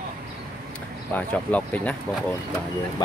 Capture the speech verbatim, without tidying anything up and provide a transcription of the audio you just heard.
បាទជាប់ឡុកតិចណាបងប្អូនបាទយើង។